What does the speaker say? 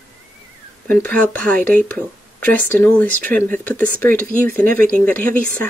When proud pied April, dressed in all his trim, hath put the spirit of youth in everything that heavy